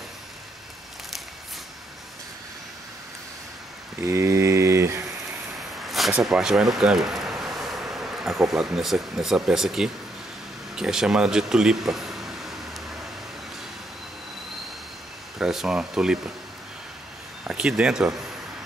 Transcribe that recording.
E essa parte vai no câmbio, acoplado nessa peça aqui, que é chamada de tulipa. Parece uma tulipa. Aqui dentro, ó,